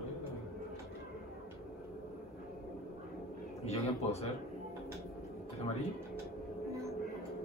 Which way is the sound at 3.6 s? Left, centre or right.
Left.